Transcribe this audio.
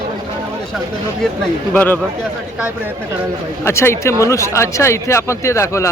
जीवनामध्ये शांत झोप येत नाही. त्यासाठी काय प्रयत्न करायला पाहिजे? अच्छा, इथे मनुष्य, अच्छा, इथे आपण ते दाखवलं.